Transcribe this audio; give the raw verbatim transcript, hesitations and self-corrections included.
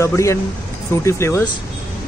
Rabri and fruity flavours.